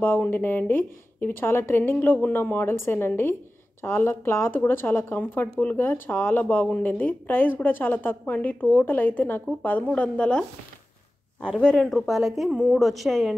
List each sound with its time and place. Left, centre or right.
0.3 s a woman's voice: left
9.8 s a woman's voice: left
11.4 s a woman's voice: centre
12.1 s a woman's voice: centre